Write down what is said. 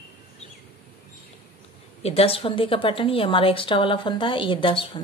ये 10 फंदे का पैटर्न, ये हमारा एक्स्ट्रा वाला फंदा है, ये 10 फंदे।